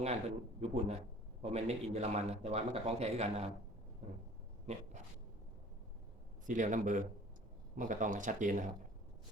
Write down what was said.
งานเพิ่นอยู่ปุ่นนะบ่แม่น made in เยอรมันนะแต่ว่ามันก็ของแท้คือกันนะครับ เนี่ย serial number มันก็ต้องให้ชัดเจนนะครับ